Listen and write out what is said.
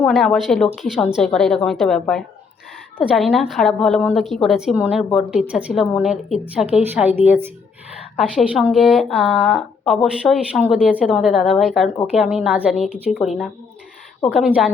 মানে আবার সেই লক্ষ্মী সঞ্চয় করা, এরকম একটা ব্যাপার। তো জানি না খারাপ ভালো মন্দ কী করেছি, মনের বড্ড ইচ্ছা ছিল, মনের ইচ্ছাকেই সায় দিয়েছি। আর সেই সঙ্গে অবশ্যই সঙ্গ দিয়েছে তোমাদের দাদাভাই, কারণ ওকে আমি না জানিয়ে কিছুই করি না, ওকে আমি জানি।